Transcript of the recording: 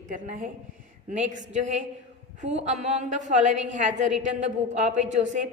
करना है। नेक्स्ट जो है, who among the following has written the book of a Joseph?